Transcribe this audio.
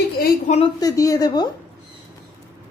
এই ঘনত্বে দিয়ে দেব।